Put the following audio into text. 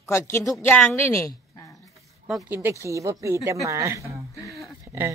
ข้อยกินทุกอย่างเด้นี่ ค่ะ บ่กินแต่ขี้ บ่ปีแต่หมา เออ